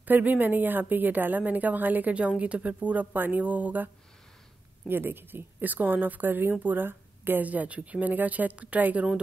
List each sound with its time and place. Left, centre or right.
0.0 s a woman's voice: right